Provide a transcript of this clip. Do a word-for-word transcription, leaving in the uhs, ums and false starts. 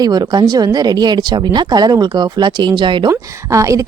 வரும். கஞ்சி வந்து ரெடி ஆயிடுச்சு அப்படின்னா கலர் உங்களுக்கு ஃபுல்லாக சேஞ்ச் ஆகிடும். இதுக்கு.